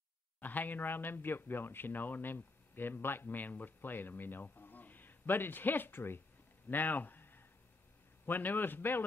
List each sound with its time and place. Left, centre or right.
0.4 s speech: left
6.7 s a sound: left
8.3 s speech: left